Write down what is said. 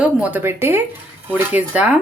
మూత పెట్టి ఉడికిద్దాం.